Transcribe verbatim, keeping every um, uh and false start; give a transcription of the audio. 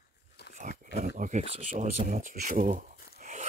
Fuck, I don't like exercising, that's for sure.